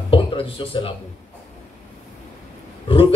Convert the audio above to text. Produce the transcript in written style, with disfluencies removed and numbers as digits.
Bonne traduction, c'est l'amour.